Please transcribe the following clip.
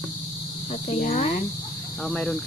At ayan. Oh, mayroon.